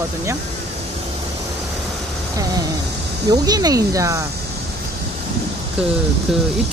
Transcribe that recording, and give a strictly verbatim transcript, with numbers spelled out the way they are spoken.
거든요. 예, 예. 여기는 이제 그, 그,